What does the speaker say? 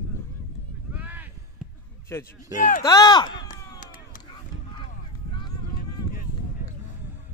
Siedzi. Tak!